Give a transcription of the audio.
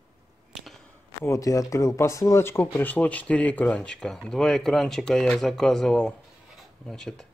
Вот я открыл посылочку, пришло 4 экранчика. Два экранчика я заказывал, значит,